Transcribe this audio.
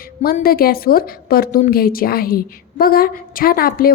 मंद गॅसवर परतून घ्यायचे आहे. बघा, छान आपले.